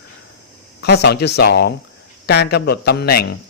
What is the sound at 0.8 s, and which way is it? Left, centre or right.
Speech, left.